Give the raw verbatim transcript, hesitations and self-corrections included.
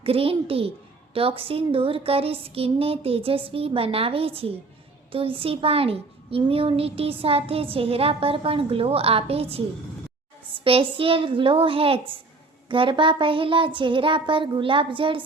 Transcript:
Green tea toxin દૂર કરી સ્કિનને તેજસ્વી બનાવે છે. તુલસી પાણી ઇમ્યુનિટી સાથે ચહેરા પર પણ ગ્લો આપે છે. Special glow hacks: garba પહેલાં ચહેરા પર ગુલાબજળ.